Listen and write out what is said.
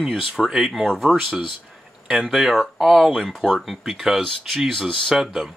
Continues for 8 more verses, and they are all important because Jesus said them.